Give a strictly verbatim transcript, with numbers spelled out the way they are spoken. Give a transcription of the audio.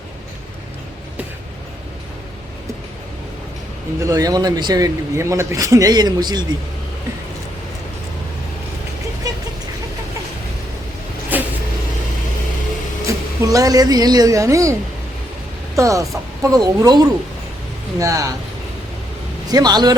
ఇందులో ఏమన్నా మిషన్ ఏమన్నా పెట్టిందే ఏంది ముసిల్ది? పుల్లగా లేదు, ఏం లేదు, కానీ అంత సప్పగా ఒగురొగురు. ఇంకా సేమ్ ఆలుగడ్డ.